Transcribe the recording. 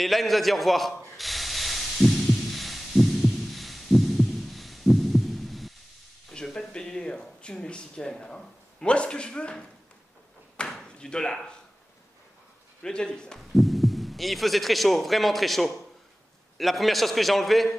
Et là, il nous a dit au revoir. Je vais pas te payer en thune mexicaine, hein. Moi, ce que je veux, c'est du dollar. Je l'ai déjà dit, ça. Il faisait très chaud, vraiment très chaud. La première chose que j'ai enlevée,